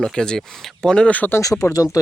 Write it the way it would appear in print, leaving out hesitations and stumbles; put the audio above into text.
KG. 15% পর্যন্ত।